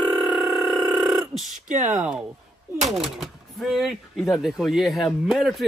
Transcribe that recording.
फिर इधर देखो ये है मिलिट्री।